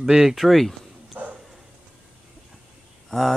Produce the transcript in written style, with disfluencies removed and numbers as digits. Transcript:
Big tree.